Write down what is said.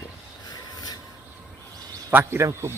পাখির আমি খুব।